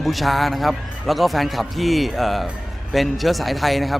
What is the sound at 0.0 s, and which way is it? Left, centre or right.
A man's voice, centre.